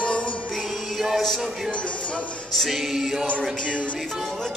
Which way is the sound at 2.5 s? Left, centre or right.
Centre.